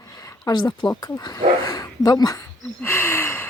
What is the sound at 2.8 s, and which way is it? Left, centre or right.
Gasp, left.